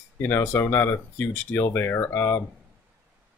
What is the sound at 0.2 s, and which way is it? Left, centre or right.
Speech, left.